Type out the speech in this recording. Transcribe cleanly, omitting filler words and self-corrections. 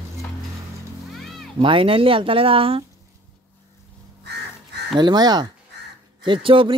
మా నల్లి వెళ్తలేదా? నల్లిమాయ church opening.